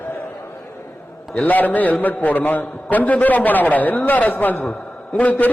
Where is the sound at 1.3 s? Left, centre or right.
Left.